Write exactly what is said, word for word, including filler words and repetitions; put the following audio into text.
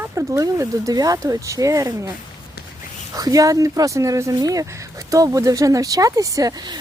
Продлили до дев'ятого червня. Я не просто не розумію, хто буде вже навчатися.